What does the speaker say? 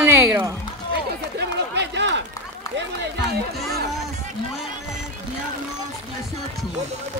Negro. Panteras 9, Diablos 18.